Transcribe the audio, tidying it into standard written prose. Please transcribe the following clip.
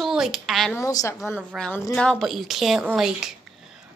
Like animals that run around now, but you can't like